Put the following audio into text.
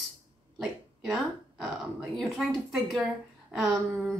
Like, you know, you're trying to figure.